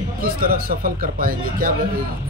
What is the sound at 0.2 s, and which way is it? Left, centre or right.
Speech, right.